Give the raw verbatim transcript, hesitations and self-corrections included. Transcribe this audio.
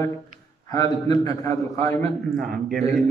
هذه تنبهك هذه القائمة. نعم، جميل.